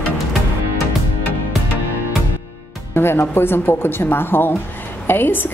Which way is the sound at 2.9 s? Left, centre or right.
Left.